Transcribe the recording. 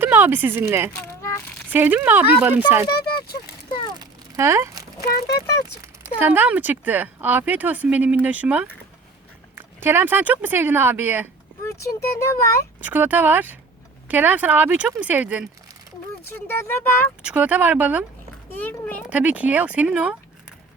Mi abi sizinle? Sevdin mi abi balım sen? Bir tane de çıktı. He? Bir tane de çıktı. Sen daha mı çıktı? Afiyet olsun benim minnoşuma. Kerem, sen çok mu sevdin abiyi? Bu içinde ne var? Çikolata var. Kerem, sen abiyi çok mu sevdin? Bu içinde ne var? Çikolata var balım. İyi mi? Tabii ki ye. O senin o.